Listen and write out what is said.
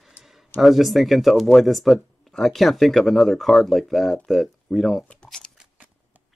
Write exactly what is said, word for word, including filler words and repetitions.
I was just thinking to avoid this, but I can't think of another card like that that we don't.